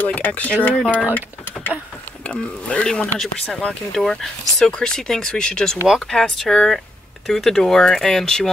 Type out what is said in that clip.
Like extra hard. Like I'm literally 100% locking the door. So Chrissy thinks we should just walk past her through the door and she won't.